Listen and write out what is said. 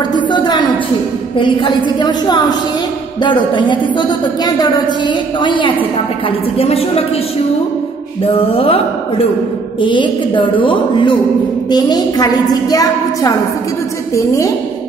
પરથી શોધવાનું છે. પેલી ખાલી જગ્યામાં શું આવશે? દડો. તો અહીંયાથી શોધો તો ક્યાં દડો છે? તો અહીંયા છે. તો આપણે ખાલી જગ્યામાં શું લખીશું? દડો. એક દડો લો. તેને ખાલી જગ્યા ઉછાળો. શું કીધું છે? તેને.